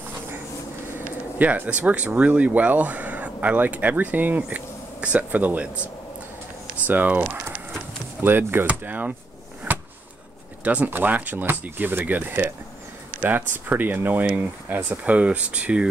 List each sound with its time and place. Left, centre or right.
0.9 s speech: right
6.9 s speech: right
9.7 s a sound: right
10.6 s speech: right